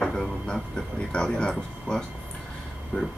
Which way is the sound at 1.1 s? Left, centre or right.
Centre.